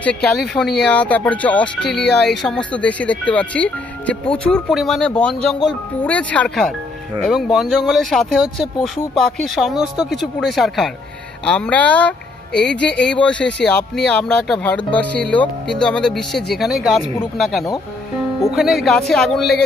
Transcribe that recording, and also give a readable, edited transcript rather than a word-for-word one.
হচ্ছে ক্যালিফোর্নিয়া, তারপর হচ্ছে অস্ট্রেলিয়া, এই সমস্ত দেশে দেখতে পাচ্ছি যে প্রচুর পরিমাণে বন জঙ্গল পুড়ে ছারখার এবং বন জঙ্গলের সাথে হচ্ছে পশু পাখি সমস্ত কিছু পুড়ে ছারখার। আমরা এই যে এই বয়সে এসে আমরা একটা ভারতবর্ষী লোক, কিন্তু আমাদের বিশ্বে যেখানেই গাছ পুড়ুক না কেন ওখানে গাছে আগুন লেগে।